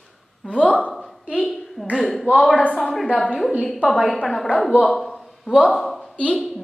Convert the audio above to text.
வ இ கு. ஓவோட sound W, லிப்பை byte பண்ணக்கூடாது. ஓ வ இ.